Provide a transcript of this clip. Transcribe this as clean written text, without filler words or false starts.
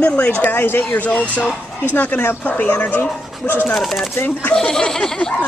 Middle-aged guy, he's 8 years old, so he's not going to have puppy energy, which is not a bad thing.